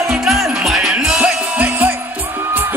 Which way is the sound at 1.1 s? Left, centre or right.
Right.